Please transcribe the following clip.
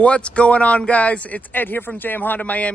What's going on, guys? It's Ed here from JM Honda Miami.